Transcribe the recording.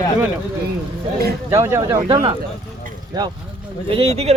যাও যাও যাও যাও না, যাও। এই যে এইদিকে।